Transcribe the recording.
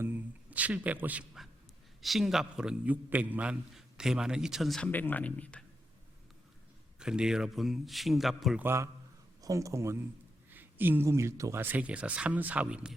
750만, 싱가포르는 600만, 대만은 2300만입니다. 그런데 여러분, 싱가포르와 홍콩은 인구 밀도가 세계에서 3, 4위입니다.